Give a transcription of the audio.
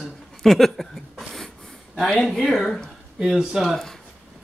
Now in here is